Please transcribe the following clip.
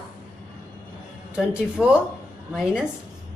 24 minus.